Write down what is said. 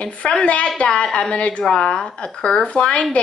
And from that dot, I'm going to draw a curved line